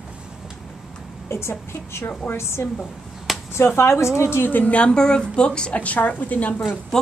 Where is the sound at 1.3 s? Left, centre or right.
Left.